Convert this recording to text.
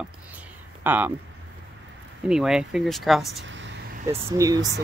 Anyway, fingers crossed this new